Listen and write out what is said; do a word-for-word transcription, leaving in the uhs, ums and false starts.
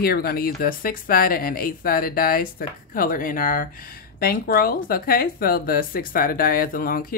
Here we're gonna use the six-sided and eight-sided dice to color in our bankrolls. Okay, so the six-sided die is along here.